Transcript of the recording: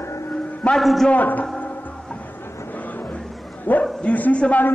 Michael Jordan. What? Do you see somebody?